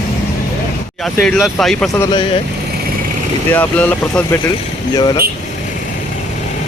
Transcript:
या साईडला साई प्रसादालय आहे, इथे आपल्याला प्रसाद भेटेल जेवायला.